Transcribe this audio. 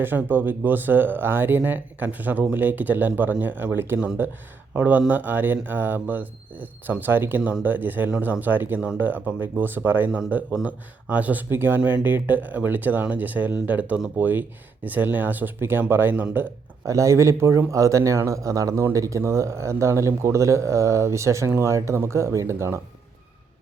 ശേഷം ഇപ്പോൾ big boss ആര്യനെ confession റൂമിലേക്ക് ചെല്ലാൻ പറഞ്ഞ് വിളിക്കുന്നുണ്ട്. അവിടെ വന്ന് ആര്യൻ സംസാരിക്കുന്നുണ്ട്, ജിസേലിനോട് സംസാരിക്കുന്നുണ്ട്. അപ്പം ബിഗ് ബോസ് പറയുന്നുണ്ട്, ഒന്ന് ആശ്വസിപ്പിക്കുവാൻ വേണ്ടിയിട്ട് വിളിച്ചതാണ്, ജിസേലിന്റെ അടുത്തൊന്ന് പോയി ജിസേലിനെ ആശ്വസിപ്പിക്കാൻ പറയുന്നുണ്ട്. ലൈവിൽ ഇപ്പോഴും അത് തന്നെയാണ് നടന്നുകൊണ്ടിരിക്കുന്നത്. എന്താണേലും കൂടുതൽ വിശേഷങ്ങളുമായിട്ട് നമുക്ക് വീണ്ടും കാണാം.